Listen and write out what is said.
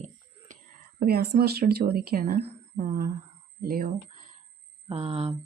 അപ്പോൾ വ്യാസമഹർഷിയോട് ചോദിക്കുകയാണ്, അല്ലയോ.